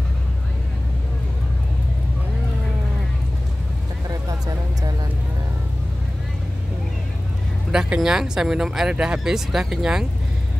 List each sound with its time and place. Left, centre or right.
4.1 s music: right
7.7 s speech: centre